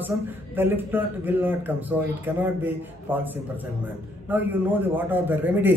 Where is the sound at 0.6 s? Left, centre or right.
Centre.